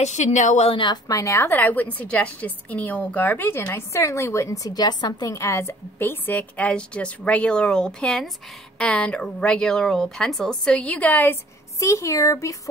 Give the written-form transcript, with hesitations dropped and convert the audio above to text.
I should know well enough by now that I wouldn't suggest just any old garbage, and I certainly wouldn't suggest something as basic as just regular old pens and regular old pencils. So you guys see here